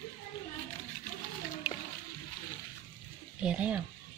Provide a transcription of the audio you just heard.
Kìa thấy không?